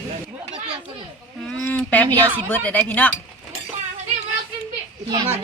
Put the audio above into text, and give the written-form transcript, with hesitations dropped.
แป๊บเดียวสิเบิดเลยได้พี่น้อง